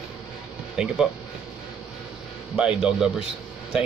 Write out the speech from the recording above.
Thank you po. Bye, dog lovers.